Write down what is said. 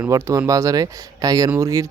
বর্তমান বাজারে টাইগার মুরগির।